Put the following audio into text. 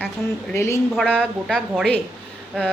এখন রেলিং ভরা গোটা ঘরে।